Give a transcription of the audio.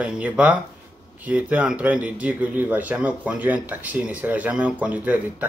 Nieba, qui était en train de dire que lui ne va jamais conduire un taxi, il ne sera jamais un conducteur de taxi.